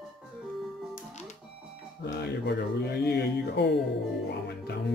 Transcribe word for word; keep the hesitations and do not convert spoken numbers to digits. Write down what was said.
Ah, you bugger. You, you, you, oh, I went down.